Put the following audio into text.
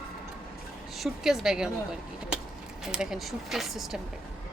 Suitcase ব্যাগের মতো আর কি। এই দেখেন, suitcase system bag.